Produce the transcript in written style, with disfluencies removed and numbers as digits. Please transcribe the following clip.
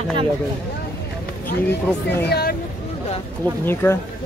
Ягоды. Киви крупные, клубника.